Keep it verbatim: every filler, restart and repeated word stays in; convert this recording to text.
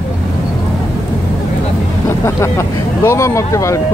너만 먹지 말고.